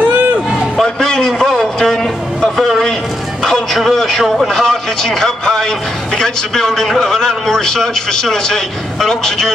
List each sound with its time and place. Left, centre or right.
0.0 s run: right
0.8 s a sound: centre
3.4 s music: centre
4.4 s a man's voice: centre